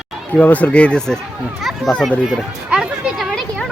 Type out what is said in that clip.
কিভাবে সরকে দিতেছে বাচ্চাদের ভিতরে।